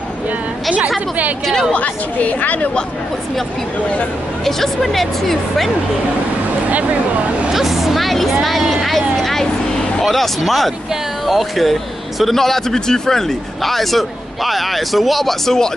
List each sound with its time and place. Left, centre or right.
1.4 s a woman's voice: centre
2.1 s a woman's voice: left
4.5 s a man's voice: centre
7.5 s a man's voice: centre